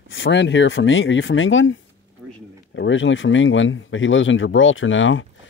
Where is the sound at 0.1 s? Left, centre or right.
Left.